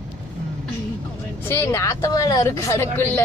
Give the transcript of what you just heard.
சரி, நாத்தமான இருக்கு கடைக்குள்ள.